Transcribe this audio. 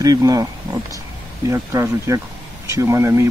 Потрібно, от як кажуть, як вчив мене мій.